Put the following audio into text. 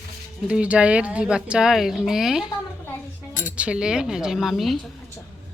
দুই জায়ের দুই বাচ্চা, এর মেয়ে, এর ছেলে, এই যে মামি।